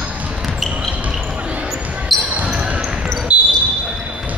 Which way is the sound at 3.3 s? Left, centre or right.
Right.